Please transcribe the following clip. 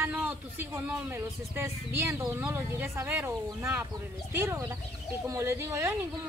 No, tus hijos no me los estés viendo, o no los llegues a ver o nada por el estilo, ¿verdad? Y como les digo yo, en ningún